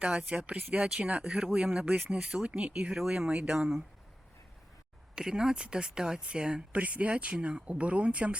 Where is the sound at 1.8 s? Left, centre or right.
Right.